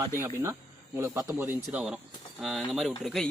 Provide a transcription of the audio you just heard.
பார்த்தீங்க அப்படின்னா உங்களுக்கு 19 இன்ச்சு தான் வரும். இந்த மாதிரி விட்டுருக்கு.